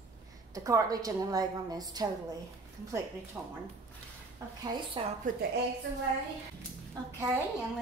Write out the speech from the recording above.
The cartilage and the labrum is totally, completely torn. Okay, so I'll put the eggs away. Okay, and